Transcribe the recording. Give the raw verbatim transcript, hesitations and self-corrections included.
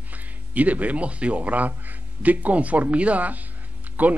Y debemos de obrar de conformidad con